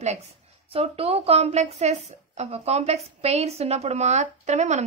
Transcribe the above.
So two complex pairs ఉన్నప్పుడు మాత్రమే మనం.